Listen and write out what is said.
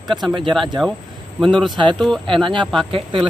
Dekat sampai jarak jauh, menurut saya itu enaknya pakai.